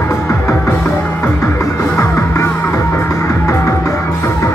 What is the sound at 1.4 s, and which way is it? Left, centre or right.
Music, left.